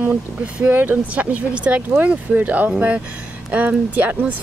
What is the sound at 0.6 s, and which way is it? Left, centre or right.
Speech, right.